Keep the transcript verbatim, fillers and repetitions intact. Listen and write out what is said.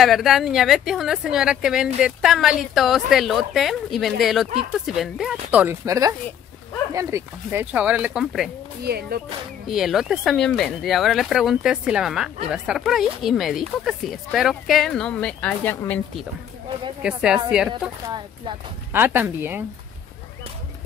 La verdad, niña Betty es una señora que vende tamalitos de elote y vende elotitos y vende atol, ¿verdad? Sí. Bien rico. De hecho, ahora le compré. Y elote. Y elotes también vende. Y ahora le pregunté si la mamá iba a estar por ahí y me dijo que sí. Espero que no me hayan mentido. Que sea cierto. Ah, también.